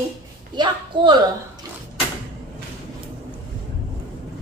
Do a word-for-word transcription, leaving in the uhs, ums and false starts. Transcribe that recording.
Yakult.